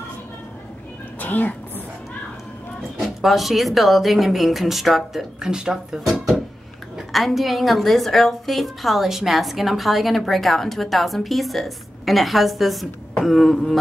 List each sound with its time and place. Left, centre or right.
1.2 s speech: left
3.0 s a woman's voice: centre